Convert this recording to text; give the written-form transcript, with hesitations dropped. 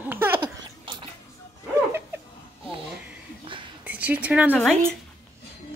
Did you turn on the light?